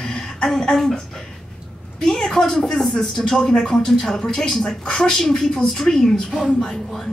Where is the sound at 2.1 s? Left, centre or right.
Centre.